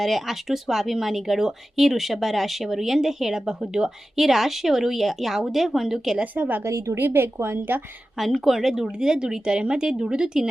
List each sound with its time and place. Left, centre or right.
0.0 s speech: centre
6.3 s a woman's voice: right
6.9 s a woman's voice: right
8.2 s speech: centre